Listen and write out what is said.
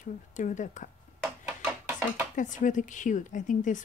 through the cup. So I think that's really cute. I think this